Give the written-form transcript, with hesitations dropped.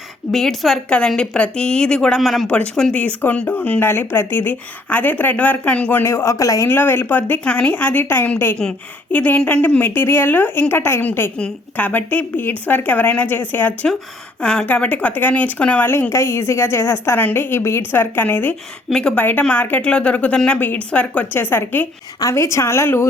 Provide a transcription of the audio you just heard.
Beads work కదండి, ప్రతీది కూడా మనం పొడుచుకుని తీసుకుంటూ ఉండాలి ప్రతిదీ. అదే థ్రెడ్ వర్క్ అనుకోండి, ఒక లైన్లో వెళ్ళిపోద్ది, కానీ అది టైం టేకింగ్. ఇదేంటంటే మెటీరియల్ ఇంకా టైం టేకింగ్. కాబట్టి బీడ్స్ వర్క్ ఎవరైనా చేసేయచ్చు. కాబట్టి కొత్తగా నేర్చుకునే వాళ్ళు ఇంకా ఈజీగా చేసేస్తారండి ఈ బీడ్స్ వర్క్ అనేది. మీకు బయట మార్కెట్లో దొరుకుతున్న బీడ్స్ వర్క్ వచ్చేసరికి అవి చాలా లూజ్.